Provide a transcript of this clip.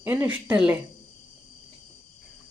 എന്നെ ഇഷ്ടല്ലേ?